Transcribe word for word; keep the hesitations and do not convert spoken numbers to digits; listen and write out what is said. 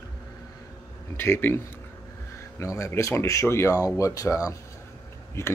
And taping and all that. But I just wanted to show y'all what uh, you can.